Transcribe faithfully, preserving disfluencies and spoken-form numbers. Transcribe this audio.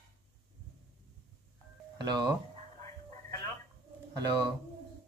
Hello. Hello. Hello.